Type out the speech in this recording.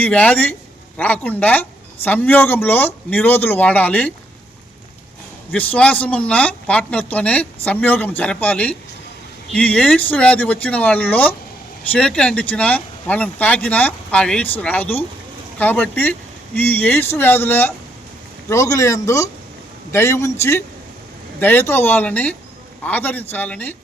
ఈ వ్యాధి రాకుండా సంయోగంలో నిరోధులు వాడాలి. విశ్వాసమున్న పార్ట్నర్తోనే సంయోగం జరపాలి. ఈ ఎయిడ్స్ వ్యాధి వచ్చిన వాళ్ళలో షేక్ హ్యాండ్ ఇచ్చినా, వాళ్ళని తాకినా ఆ ఎయిడ్స్ రాదు. కాబట్టి ఈ ఎయిడ్స్ వ్యాధుల రోగుల యందు దయ ఉంచి దయతో వాళ్ళని ఆదరించాలని.